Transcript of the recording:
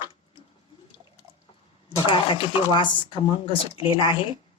बघा आता किती वास खमंग सुटलेला आहे.